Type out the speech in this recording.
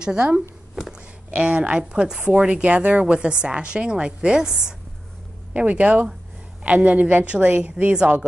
Of them, and I put 4 together with a sashing like this. There we go. And then eventually these all go.